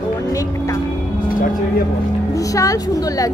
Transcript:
অনেকটা বিশাল সুন্দর লাগছে।